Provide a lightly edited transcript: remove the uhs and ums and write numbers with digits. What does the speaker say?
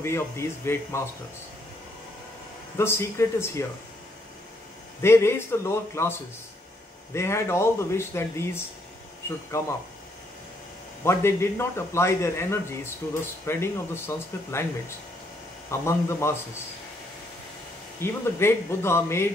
Way of these great masters. The secret is here. They raised the lower classes. They had all the wish that these should come up. But they did not apply their energies to the spreading of the Sanskrit language among the masses. Even the great Buddha made